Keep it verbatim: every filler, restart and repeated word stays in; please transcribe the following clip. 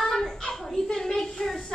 Ethan, make yourself.